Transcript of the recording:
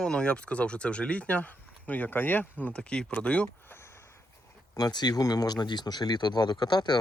Я б сказав, що це вже літня. Ну, яка є, на такій продаю. На цій гумі можна дійсно ще літо два докатати.